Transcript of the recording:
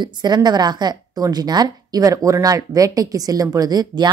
சிறந்தவராக தோன்றினார். இவர் ஒரு நாள் வேட்டைக்கு செல்லும் பொழுது.